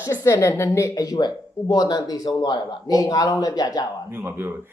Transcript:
82နှစ်အရွယ်ဦးဘောတန်သေဆုံးသွားတယ်ဗျ။နေငါးလုံးလည်းပြကြသွားတယ် မြို့ငါပြော။